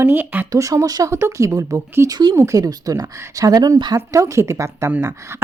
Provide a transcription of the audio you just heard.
নিয়ে এত সমস্যা হতো কি বলবো, কিছুই মুখে রুচত না, সাধারণ ভাতটাও খেতে পারতাম না।